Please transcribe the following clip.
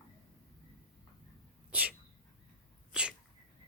Ch. Ch.